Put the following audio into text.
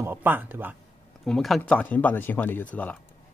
么办，对吧？我们看涨停板的情况你就知道了。